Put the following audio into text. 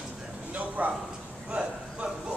No problem. But what